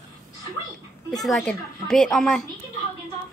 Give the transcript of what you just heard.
This is like a bit on my.